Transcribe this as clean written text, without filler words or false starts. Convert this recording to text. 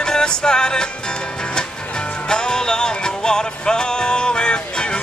Sliding along the waterfall with you.